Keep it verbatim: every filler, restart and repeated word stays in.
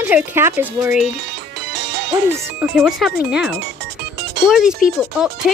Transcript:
Her cap is worried. What is... Okay, what's happening now? Who are these people? Oh, take.